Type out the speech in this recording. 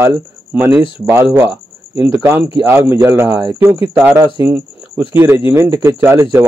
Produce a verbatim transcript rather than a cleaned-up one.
मनीष वाधवा इंतकाम की आग में जल रहा है, क्योंकि तारा सिंह उसकी रेजिमेंट के चालीस जवान।